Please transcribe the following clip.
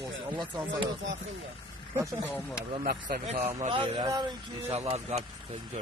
Olsun. Allah can sağ olsun. Hər şey salamlar. Buradan Naxçıvana salamlar deyirəm. İnşallah az qalıb.